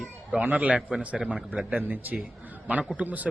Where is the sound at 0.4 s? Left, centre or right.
Right.